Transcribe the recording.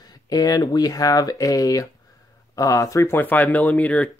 And we have a 3.5 millimeter